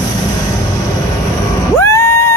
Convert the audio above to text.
Woo!